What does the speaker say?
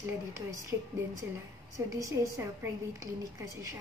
Sila dito, strict din sila. So this is a private clinic kasi siya.